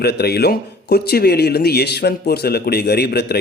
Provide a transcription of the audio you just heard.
ரத் ரயிலும், கொச்சுவேலியிலிருந்து யஷ்வந்த்பூர் செல்லக்கூடிய கரீப் ரத்.